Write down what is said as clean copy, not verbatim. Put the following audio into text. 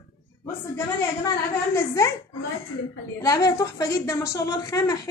بصوا الجمال يا جماعة، العباية عامله إزاي؟ العباية تحفة جدا ما شاء الله، الخامة.